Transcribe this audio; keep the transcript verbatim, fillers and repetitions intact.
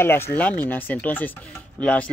Las láminas, entonces las